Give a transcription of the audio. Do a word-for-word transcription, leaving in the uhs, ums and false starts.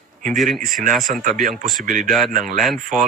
Hindi rin isinasantabi ang posibilidad ng landfall.